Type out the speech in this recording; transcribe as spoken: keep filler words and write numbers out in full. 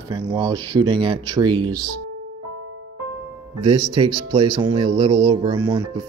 While shooting at trees. This takes place only a little over a month before.